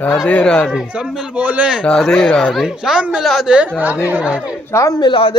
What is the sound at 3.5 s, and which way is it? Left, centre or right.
Speech, right.